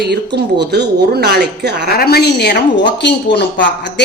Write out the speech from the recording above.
இருக்கும்போது ஒரு நாளைக்கு அரை மணி நேரம் வாக்கிங் போகணும்ப்பா. அதே.